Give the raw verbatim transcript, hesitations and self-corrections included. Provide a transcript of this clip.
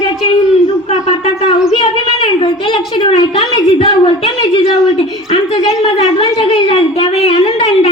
हिंदू का पताका उभी अभिमानाने डोलते, लक्ष देऊन ऐका, मी जिजाऊ बोलते, मी जिजाऊ बोलते. आमचा जन्म जाधवांच्या घरी झाला. त्यावेळी आनंद.